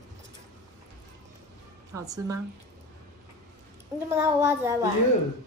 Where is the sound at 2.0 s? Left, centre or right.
Centre.